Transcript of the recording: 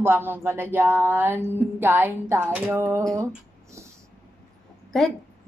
Bangon ka na dyan. Kain tayo. Kahit.